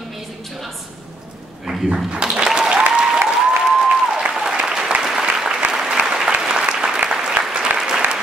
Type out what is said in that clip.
Amazing to us. Thank you.